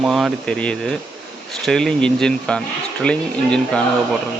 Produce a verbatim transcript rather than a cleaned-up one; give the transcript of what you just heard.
மாரி தெரியுது. Stirling engine fan Stirling engine fan ஏதோ போட்ருக்கு.